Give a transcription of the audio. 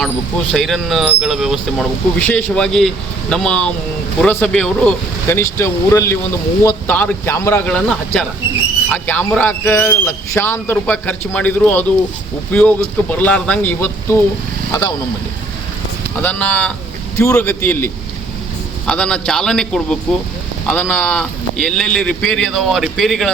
ಮಾಡಬೇಕು, ಸೈರನ್ಗಳ ವ್ಯವಸ್ಥೆ ಮಾಡಬೇಕು. ವಿಶೇಷವಾಗಿ ನಮ್ಮ ಪುರಸಭೆಯವರು ಕನಿಷ್ಠ ಊರಲ್ಲಿ ಒಂದು 36 ಕ್ಯಾಮ್ರಾಗಳನ್ನು ಹಚ್ಚಾರ. ಆ ಕ್ಯಾಮ್ರಾಕ್ಕೆ ಲಕ್ಷಾಂತರ ರೂಪಾಯಿ ಖರ್ಚು ಮಾಡಿದರೂ ಅದು ಉಪಯೋಗಕ್ಕೆ ಬರಲಾರ್ದಂಗೆ ಇವತ್ತು ಅದಾವೆ ನಮ್ಮಲ್ಲಿ. ಅದನ್ನು ತೀವ್ರಗತಿಯಲ್ಲಿ ಅದನ್ನು ಚಾಲನೆ ಕೊಡಬೇಕು. ಅದನ್ನು ಎಲ್ಲೆಲ್ಲಿ ರಿಪೇರಿ ಅದಾವೋ ಆ ರಿಪೇರಿಗಳನ್ನು.